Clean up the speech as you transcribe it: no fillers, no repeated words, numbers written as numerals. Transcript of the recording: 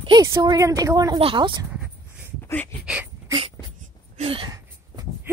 Okay, so we're gonna be going to the house.